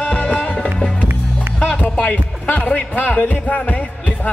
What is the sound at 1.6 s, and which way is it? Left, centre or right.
Music, left.